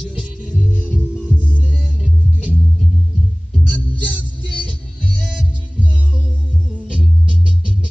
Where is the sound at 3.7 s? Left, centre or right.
Left.